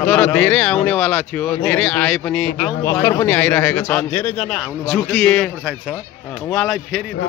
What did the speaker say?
तर धेरै आउनेवाला थियो, धेरै आए पनि भर्खर पनि आइरहेका छन्, धेरैजना आउनु झुकिए। छ उहाँलाई फेरि।